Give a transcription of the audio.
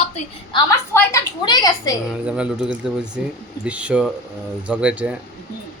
তুই আমার ছয়টা ঘুরে গেছে। আমরা লুডো খেলতে বলছি বিশ্ব জগরাইটে।